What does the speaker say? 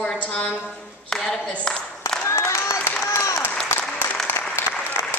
Tom Kiatipis.